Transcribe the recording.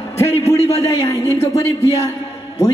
फेरि बुढी बजाइ आइन्, यिनको पनि बिहा।